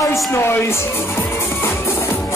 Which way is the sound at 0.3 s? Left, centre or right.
Left.